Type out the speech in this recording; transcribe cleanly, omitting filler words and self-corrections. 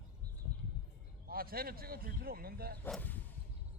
아, 쟤는 찍어줄 필요 없는데.